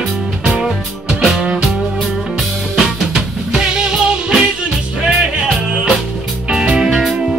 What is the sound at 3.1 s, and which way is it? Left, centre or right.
Music, centre.